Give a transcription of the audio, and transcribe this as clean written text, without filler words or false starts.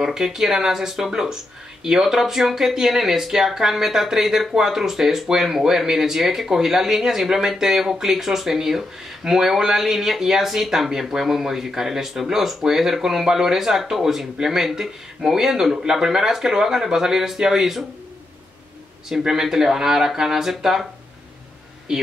Que quieran hacer stop loss. Y otra opción que tienen es que acá en MetaTrader 4 ustedes pueden mover. Miren, si ve que cogí la línea, simplemente dejo clic sostenido, muevo la línea y así también podemos modificar el stop loss. Puede ser con un valor exacto o simplemente moviéndolo. La primera vez que lo hagan les va a salir este aviso. Simplemente le van a dar acá en aceptar.